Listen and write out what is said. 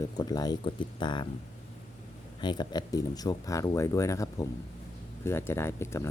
กดไลค์กดติดตาม ให้กับแอดตีนำโชคพารวยด้วยนะครับผม เพื่อจะได้เป็นกำลัง